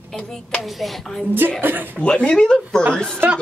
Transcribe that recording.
Every Thursday I'm there. Let me be the first to